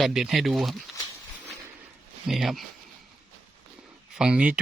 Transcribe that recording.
เด็ดให้ดูครับ นี่ครับ ฝั่งนี้